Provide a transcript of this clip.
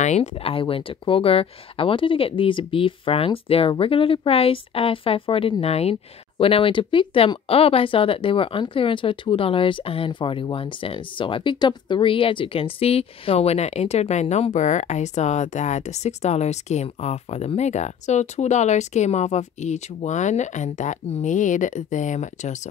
9th, I went to Kroger. I wanted to get these beef franks. They're regularly priced at $5.49. When I went to pick them up, I saw that they were on clearance for $2.41. So I picked up three, as you can see. So when I entered my number, I saw that $6 came off for the mega. So $2 came off of each one, and that made them just